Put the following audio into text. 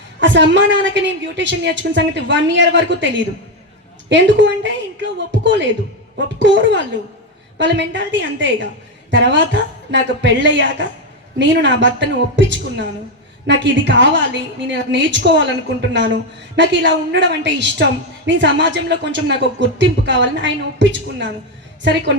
అసలు అమ్మా నాన్నకి నేను బ్యూటీషియన్ నేర్చుకున్న సంగతి 1 ఇయర్ వరకు తెలియదు. ఎందుకు అంటే ఇంట్లో ఒప్పుకోలేదు, ఒప్పుకోరు వాళ్ళు, వాళ్ళ మెంటాలిటీ అంతే ఇక. తర్వాత నాకు పెళ్ళయ్యాక నేను నా భర్తను ఒప్పించుకున్నాను, నాకు ఇది కావాలి, నేను ఇలా నేర్చుకోవాలనుకుంటున్నాను, నాకు ఇలా ఉండడం అంటే ఇష్టం, నేను సమాజంలో కొంచెం నాకు ఒక గుర్తింపు కావాలని ఆయన ఒప్పించుకున్నాను. సరే, కొన్ని.